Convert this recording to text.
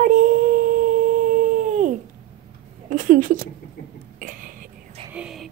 Cody!